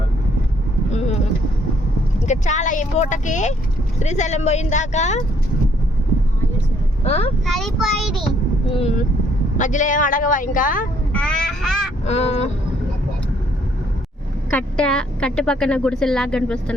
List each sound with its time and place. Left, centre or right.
0.9 s vehicle: left
2.2 s speech: left
7.0 s speech: left
7.4 s a woman's voice: centre
9.6 s speech: left
11.1 s a sound: centre
12.0 s speech: left
14.5 s a woman's voice: centre